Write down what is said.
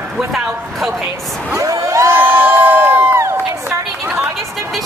Without copays. And starting in August of this